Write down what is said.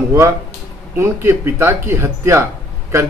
हुआ, उनके पिता की हत्या कर।